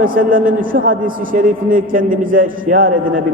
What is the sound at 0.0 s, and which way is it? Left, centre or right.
A man's voice, right.